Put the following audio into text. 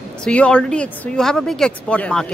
So you have a big export market.